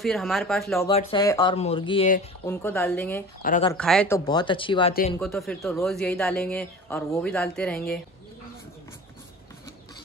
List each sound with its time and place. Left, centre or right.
0.0 s speech: centre
0.8 s speech: centre
3.4 s speech: left
3.7 s speech: centre
5.2 s speech: centre